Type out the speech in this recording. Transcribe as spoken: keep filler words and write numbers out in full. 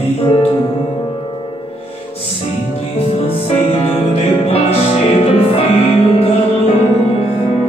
Sempre fazendo deboche do frio calor.